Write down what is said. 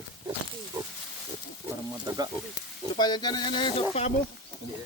Parang mga daga. Ito pa, yan, yan, yan, yan, sa paa mo.